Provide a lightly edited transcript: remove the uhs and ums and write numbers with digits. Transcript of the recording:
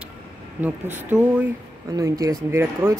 Но пустой. А ну, интересно, дверь откроется.